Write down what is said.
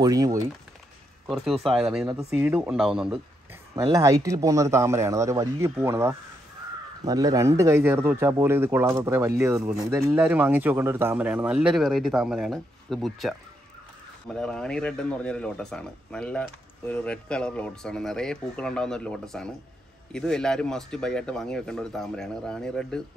പൊഴിഞ്ഞു പോയി, കുറച്ച് ദിവസം ആയതാണ്. ഇതിനകത്ത് സീഡ് ഉണ്ടാവുന്നുണ്ട്. നല്ല ഹൈറ്റിൽ പോകുന്നൊരു താമരയാണ്. അതൊരു വലിയ പൂവാണ്. അതാ നല്ല രണ്ട് കൈ ചേർത്ത് വെച്ചാൽ പോലും ഇത് കൊള്ളാത്തത്ര വലിയ ഇത്. ഇതെല്ലാവരും വാങ്ങിച്ചു വെക്കേണ്ട ഒരു താമരയാണ്. നല്ലൊരു വെറൈറ്റി താമരയാണ് ഇത്. ബുച്ച നമ്മുടെ റാണി റെഡ് എന്ന് പറഞ്ഞൊരു ലോട്ടസാണ്. നല്ല ഒരു റെഡ് കളർ ലോട്ടസാണ്. നിറയെ പൂക്കളുണ്ടാകുന്ന ഒരു ലോട്ടസാണ്. ഇതും എല്ലാവരും മസ്റ്റ് ബൈ ആയിട്ട് വാങ്ങി വെക്കേണ്ട ഒരു താമരയാണ് റാണി റെഡ്.